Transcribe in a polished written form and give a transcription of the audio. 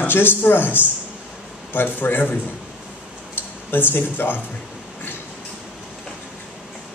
Just for us, but for everyone. Let's take up the offering.